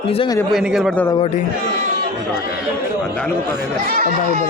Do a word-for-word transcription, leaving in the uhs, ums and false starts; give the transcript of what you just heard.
నిజంగా చెప్పు, ఎన్ని కేజీలు పడుతుంది ఒకటి? పద్నాలుగు పదహైదు. పద్నాలుగు.